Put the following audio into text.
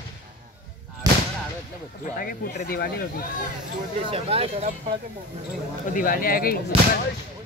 फटाके फूट रहे, दिवाली होगी तो दिवाली आ गई।